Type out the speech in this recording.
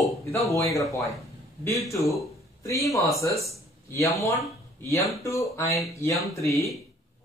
இதுதான் Oங்கிற point. Due to three masses M1, M2 and M3.